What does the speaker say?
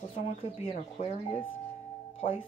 So someone could be an Aquarius.